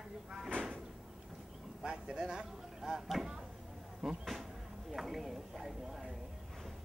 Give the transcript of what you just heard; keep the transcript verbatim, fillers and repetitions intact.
ไปเสร็จแล้วนะอ่าไป อย่างนี้ใส่หัวอะไร